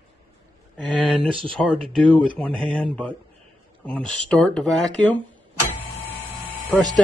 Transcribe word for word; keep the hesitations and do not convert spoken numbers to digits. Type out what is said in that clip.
And this is hard to do with one hand, but I'm gonna start the vacuum, press down.